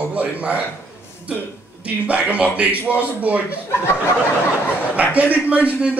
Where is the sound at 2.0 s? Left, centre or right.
Right.